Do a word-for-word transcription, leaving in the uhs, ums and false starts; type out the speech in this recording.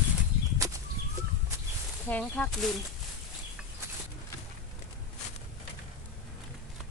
แข็งคักดิน